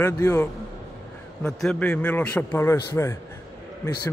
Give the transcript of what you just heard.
Uvredio na tebe i Miloša palo je sve. Mislim.